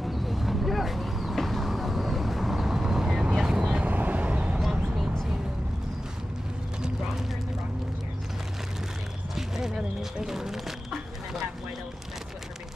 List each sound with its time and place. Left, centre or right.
0.0 s vehicle: centre
3.8 s vehicle: right
9.3 s a sound: centre